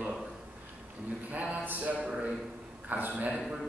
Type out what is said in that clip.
Look. And you cannot separate cosmetic.